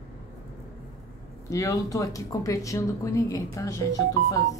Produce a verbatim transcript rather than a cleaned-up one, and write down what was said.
E eu não tô aqui competindo com ninguém, tá, gente? Eu tô fazendo.